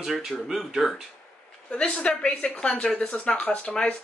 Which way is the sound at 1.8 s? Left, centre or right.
Left.